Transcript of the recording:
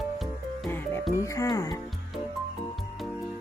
แบบนี้ค่ะ